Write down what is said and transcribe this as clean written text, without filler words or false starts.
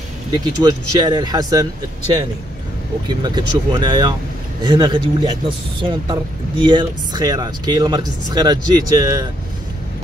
اللي كيتواجد بشارع الحسن الثاني. وكما كتشوفوا هنايا، هنا غادي يولي عندنا ال centre ديال الصخيرات. كاين المركز الصخيرات جيت.